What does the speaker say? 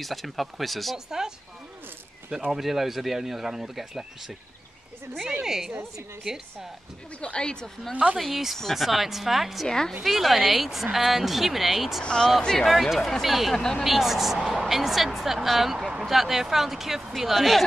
Use that in pub quizzes. What's that? That armadillos are the only other animal that gets leprosy. Is it the Really? same? That's a good fact. We got AIDS off monkeys. Other useful science fact. Yeah. Feline AIDS and human AIDS are very different beasts in the sense that they have found a cure for feline AIDS.